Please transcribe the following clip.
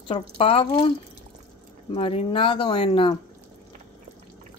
Nuestro pavo marinado en